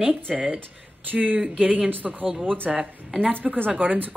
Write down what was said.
Connected to getting into the cold water, and that's because I got into